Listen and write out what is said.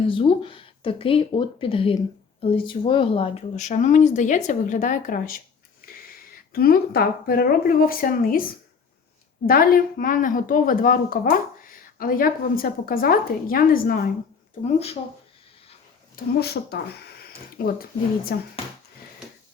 Внизу такий от підгин лицьовою гладдю лише. Ну, мені здається, виглядає краще. Тому так, перероблювався низ. Далі в мене готове два рукава, але як вам це показати, я не знаю. Тому що так. От, дивіться.